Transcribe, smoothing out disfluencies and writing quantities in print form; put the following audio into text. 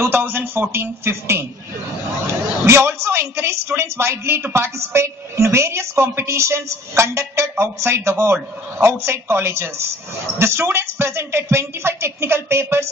2014-15. We also encourage students widely to participate in various competitions conducted outside the world, outside colleges. The students presented 25 technical papers.